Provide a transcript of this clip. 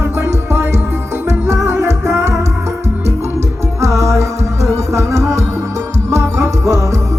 เป็นไฟแม่นลาและจาง อายเอิ้นสั่งนะ มากับว่า